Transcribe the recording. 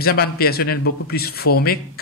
Bizin bann personel boukou plis forme.